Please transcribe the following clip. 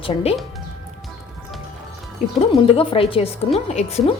ఇప్పుడు ముందుగా ఫ్రై చేసుకున్న ఎగ్స్ను.